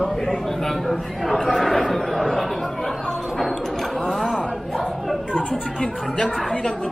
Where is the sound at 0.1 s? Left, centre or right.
Centre.